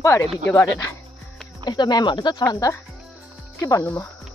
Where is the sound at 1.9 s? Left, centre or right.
Left.